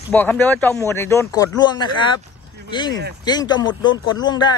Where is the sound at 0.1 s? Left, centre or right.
Centre.